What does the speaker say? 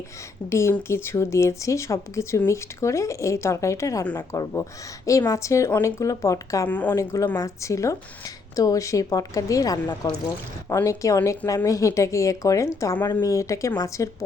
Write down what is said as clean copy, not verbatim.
ডিম কিছু দিয়েছি, সব কিছু মিক্সড করে এই তরকারিটা রান্না করব। এই মাছের অনেকগুলো পটকা, অনেকগুলো মাছ ছিল, তো সেই পটকা দিয়ে রান্না করব। অনেকে অনেক নামে এটাকে ইয়ে করেন, তো আমার মেয়ে এটাকে মাছের।